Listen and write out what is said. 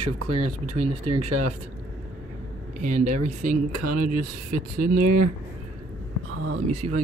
Of clearance between the steering shaft and everything kind of just fits in there. Let me see if I